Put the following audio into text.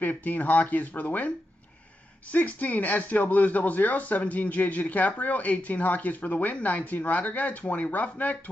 15, Hockey is for the win. 16, STL Blues 00. 17, JJ DiCaprio. 18, Hockey is for the win. 19, Rider Guy. 20, Roughneck.